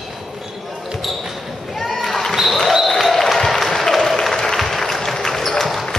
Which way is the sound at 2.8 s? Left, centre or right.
Centre.